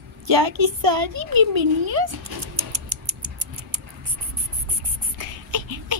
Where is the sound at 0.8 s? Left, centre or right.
Right.